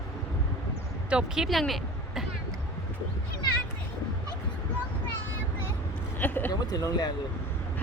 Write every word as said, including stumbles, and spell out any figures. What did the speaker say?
จบคลิปยังเนี่ย ยังไม่ถึงโรงแรมเลย